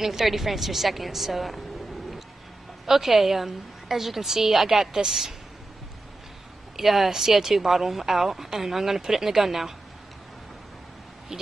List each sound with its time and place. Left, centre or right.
0.0 s a woman's voice: centre
2.9 s a woman's voice: centre
6.8 s a woman's voice: centre